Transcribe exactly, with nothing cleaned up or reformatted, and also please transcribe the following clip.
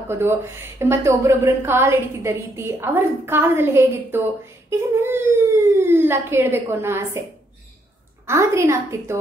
ಹಾಕೋದು, ಮತ್ತೆ ಒಬ್ಬರೊಬ್ಬರನ್ನ ಕಾಲು ಹಿಡಿತಿದ್ದ ರೀತಿ, ಅವರ ಕಾಲದಲ್ಲಿ ಹೇಗಿತ್ತು, ಇದನ್ನೆಲ್ಲ ಕೇಳಬೇಕು ಅನ್ನೋ ಆಸೆ. ಆದ್ರೆ ಏನಾಗ್ತಿತ್ತು?